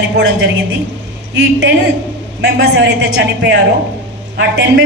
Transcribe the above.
చనిపోవడం జరిగింది. ఈ 10 మెంబర్స్ ఎవరైతే చనిపోయారో ఆ 10.